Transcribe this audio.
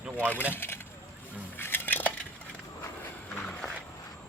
ยกงอยกูเนี่ย